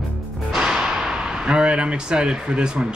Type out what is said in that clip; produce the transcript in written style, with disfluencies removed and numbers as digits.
All right, I'm excited for this one.